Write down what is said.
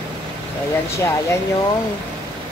So, ayan siya. Ayan yung